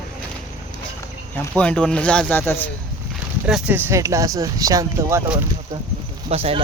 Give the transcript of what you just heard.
ह्या पॉईंटवरनं जात जाताच रस्त्याच्या साईडला असं शांत वातावरण होतं बसायला.